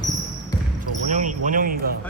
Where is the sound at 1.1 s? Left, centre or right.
Right.